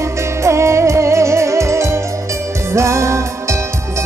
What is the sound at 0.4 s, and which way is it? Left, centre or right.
Music, right.